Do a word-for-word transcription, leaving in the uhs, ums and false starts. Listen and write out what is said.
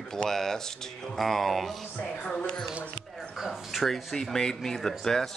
Blessed. Um, Tracy made me the best.